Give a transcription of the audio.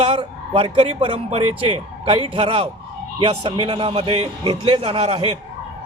वारकरी परंपरेचे काही ठराव या संमेलनामध्ये घेतले जाणार आहेत.